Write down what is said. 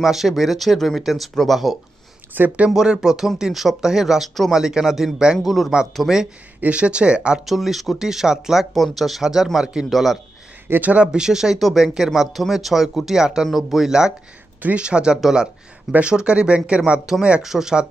মাসে বেড়েছে রেমিটেন্স প্রবাহ। সেপ্টেম্বরের প্রথম 3 সপ্তাহে রাষ্ট্র মালিকানাধীন ব্যাংকগুলোর মাধ্যমে এসেছে 48 কোটি 7 লাখ 50 হাজার মার্কিন ডলার। এছাড়া বিশেষায়িত ব্যাংকের মাধ্যমে 6 কোটি 98 লাখ 30 হাজার ডলার, বেসরকারি ব্যাংকের মাধ্যমে 107।